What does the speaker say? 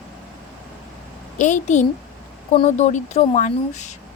এই দিন কোনো দরিদ্র মানুষ।